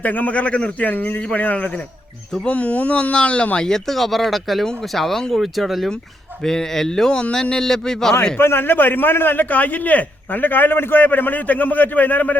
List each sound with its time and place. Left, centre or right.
0.0 s a man's voice: left
3.7 s speech: centre
6.4 s speech: centre
8.4 s a man's voice: left